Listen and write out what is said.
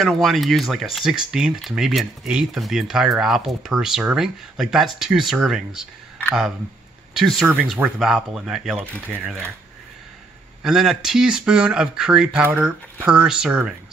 Going to want to use like a 16th to maybe an eighth of the entire apple per serving. Like that's two servings worth of apple in that yellow container there. And then a teaspoon of curry powder per serving.